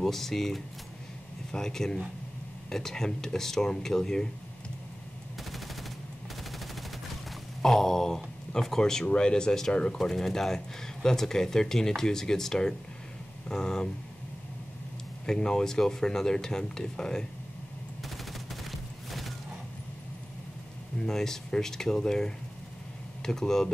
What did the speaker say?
We'll see if I can attempt a storm kill here. Oh, of course, right as I start recording, I die. But that's okay. 13-2 is a good start. I can always go for another attempt if I... Nice first kill there. Took a little bit.